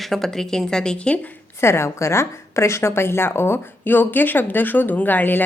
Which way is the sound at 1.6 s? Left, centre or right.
Left.